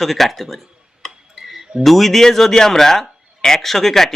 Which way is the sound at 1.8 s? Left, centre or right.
Centre.